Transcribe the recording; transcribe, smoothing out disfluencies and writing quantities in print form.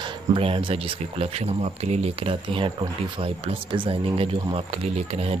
Brands है जिसकी collection हम आपके लिए लेकर आते हैं। 25 प्लस डिज़ाइनिंग है जो हम आपके लिए लेकर आए हैं।